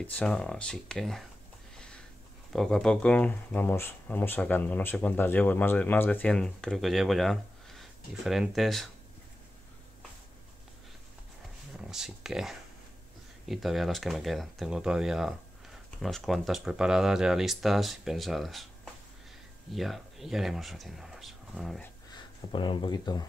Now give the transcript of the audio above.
Pizza, así que poco a poco vamos sacando. No sé cuántas llevo, más de 100 creo que llevo ya, diferentes. Así que, y todavía las que me quedan. Tengo todavía unas cuantas preparadas, ya listas y pensadas. Ya iremos haciendo más. A ver, voy a poner un poquito.